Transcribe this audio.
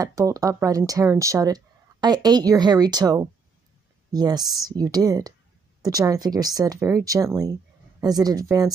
Bolt upright in terror and shouted, "I ate your hairy toe!" "Yes, you did," the giant figure said very gently as it advanced.